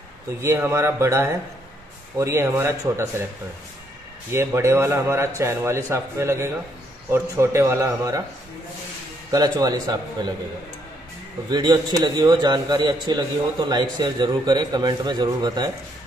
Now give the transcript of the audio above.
तो ये हमारा बड़ा है और ये हमारा छोटा सेलेक्टर है। ये बड़े वाला हमारा चैन वाली शाफ्ट पे लगेगा और छोटे वाला हमारा क्लच वाली शाफ्ट पे लगेगा। तो वीडियो अच्छी लगी हो, जानकारी अच्छी लगी हो तो लाइक शेयर ज़रूर करें, कमेंट में ज़रूर बताएं।